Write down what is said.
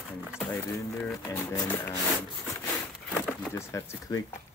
And slide it in there, and then you just have to click.